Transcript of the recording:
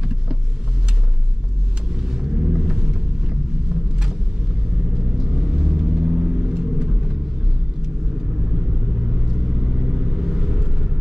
(no speech)